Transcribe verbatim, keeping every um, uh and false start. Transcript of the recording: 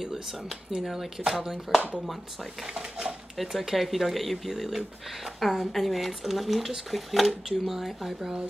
You lose some, you know, like you're traveling for a couple months, like it's okay if you don't get your beauty lube. Um, anyways, let me just quickly do my eyebrows.